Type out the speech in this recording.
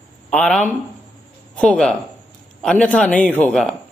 आराम होगा, अन्यथा नहीं होगा।